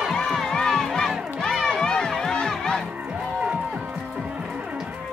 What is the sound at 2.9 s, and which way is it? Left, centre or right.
Speech, right.